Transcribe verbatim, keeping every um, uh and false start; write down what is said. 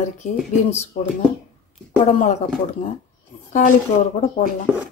நறுக்கி பீன்ஸ் போடுங்க, குடமிளகா போடுங்க, காலிஃப்ளவர் கூட போடலாம்.